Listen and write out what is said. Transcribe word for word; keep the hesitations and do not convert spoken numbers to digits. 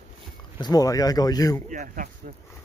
It's more like I got you. Yeah, that's the...